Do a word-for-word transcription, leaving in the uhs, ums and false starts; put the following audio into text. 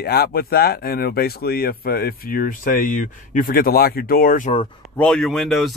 App with that, and it'll basically, if, uh, if you say you, you forget to lock your doors or roll your windows.